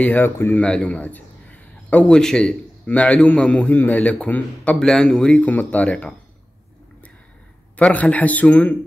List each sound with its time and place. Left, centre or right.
0.0 s a man's voice: left
5.4 s a man's voice: left
7.7 s a man's voice: centre